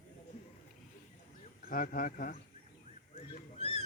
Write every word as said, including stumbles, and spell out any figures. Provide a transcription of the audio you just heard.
খা খা খা।